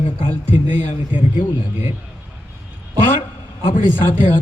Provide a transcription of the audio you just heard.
કાલથી નહીં આવે ત્યારે કેવું લાગે? પણ આપણી સાથે.